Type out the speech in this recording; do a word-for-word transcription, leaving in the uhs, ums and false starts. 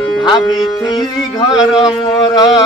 ଭାବିଥିଲି ଘର ମୋର।